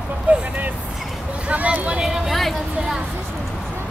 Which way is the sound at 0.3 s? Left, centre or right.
Right.